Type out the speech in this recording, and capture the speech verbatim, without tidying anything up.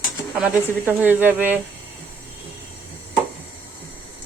আমার রেসিপিটা হয়ে যাবে।